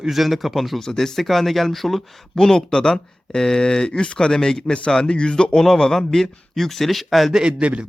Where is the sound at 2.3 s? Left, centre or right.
Centre.